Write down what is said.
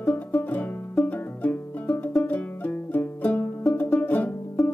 (no speech)